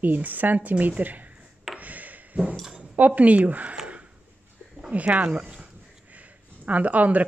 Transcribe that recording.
1 centimeter. Opnieuw gaan we aan de andere